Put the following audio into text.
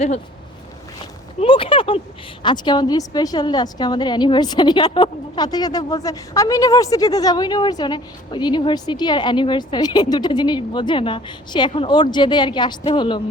মুখে আজকে আমাদের স্পেশাল, আজকে আমাদের অ্যানিভার্সারি। আর সাথে সাথে বলছে আমি ইউনিভার্সিটিতে যাবো, ইউনিভার্সিটি মানে ওই ইউনিভার্সিটি আর অ্যানিভার্সারি দুটো জিনিস বোঝে না সে। এখন ওর জেদে আর কি আসতে হলো।